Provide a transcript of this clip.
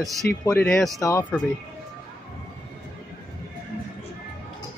See what it has to offer me.